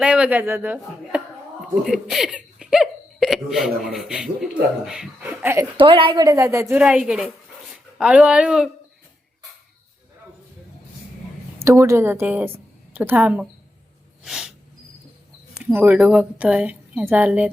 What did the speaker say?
नाही बघायचा तो. दूर आला म्हणत, दूर कुठं राहणार? तो रायकडे जात जुराईकडे हळूहळू. तू कुठे जातेस? तू थांब. ओरडू बघतोय हे चालले.